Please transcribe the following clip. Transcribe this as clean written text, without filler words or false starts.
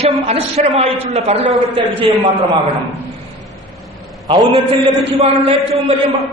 അനശ്വരമായിട്ടുള്ള പരലോകത്തെ വിജയം മാത്രമാകണം. ഔന്നത്യം ലഭിക്കുവാനുള്ള ഏറ്റവും വലിയ